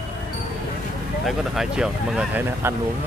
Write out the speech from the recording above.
Đấy, có được 2 triệu, mọi người thấy này, ăn uống.